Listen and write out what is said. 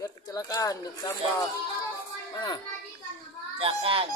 Lihat kecelakaan di tambah. Mana? Kecelakaan.